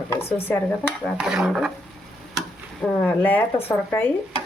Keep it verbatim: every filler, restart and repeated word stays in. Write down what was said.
చూశారు కదా రాత్రి మీరు లేత సొరకాయ.